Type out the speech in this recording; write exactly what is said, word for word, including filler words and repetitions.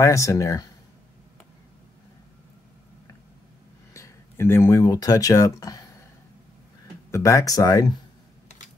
Glass in there. And then we will touch up the back side.